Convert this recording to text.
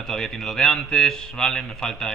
Todavía tiene lo de antes, ¿vale? Me falta